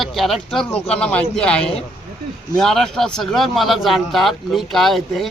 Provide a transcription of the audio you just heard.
Character लोकांना माहिती आहे. महाराष्ट्रात सगळं मला जाणतात मी काय आहे ते.